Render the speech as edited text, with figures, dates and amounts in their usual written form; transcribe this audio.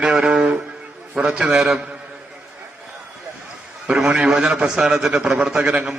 ഒരു കുറച്ചു നേരം ഒരു മുൻ യുവജന പ്രസ്ഥാനത്തിന്റെ പ്രവർത്തകനെന്ന.